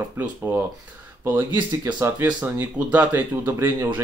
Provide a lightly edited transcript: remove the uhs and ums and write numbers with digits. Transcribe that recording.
плюс по логистике, соответственно, никуда ты эти удобрения уже